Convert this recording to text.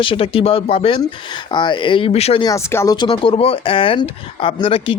সেটা কিভাবে পাবেন, এই বিষয় নিয়ে আজকে আলোচনা করব। অ্যান্ড আপনারা কি